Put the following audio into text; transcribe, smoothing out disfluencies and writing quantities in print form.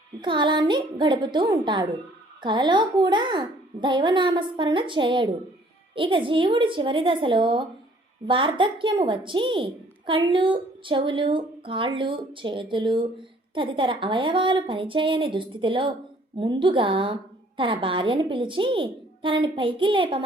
కాలాన్ని గడుపుతూ ఉంటాడు. కలలో కూడా దైవనామస్మరణ చేయడు. ఇక జీవుడి చివరి దశలో వార్ధక్యము వచ్చి కళ్ళు, చెవులు, కాళ్ళు, చేతులు తదితర అవయవాలు పనిచేయని దుస్థితిలో ముందుగా తన భార్యను పిలిచి తనని పైకి లేపమని.